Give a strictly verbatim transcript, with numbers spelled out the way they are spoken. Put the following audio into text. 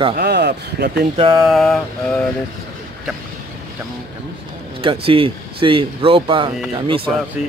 Ah, la tenta, uh, cam, cam, camisa. Ca- sí, sí, ropa, Eh, camisa. Ropa, sí.